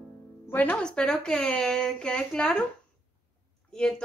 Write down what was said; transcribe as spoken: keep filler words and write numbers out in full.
Bueno, espero que quede claro. Y entonces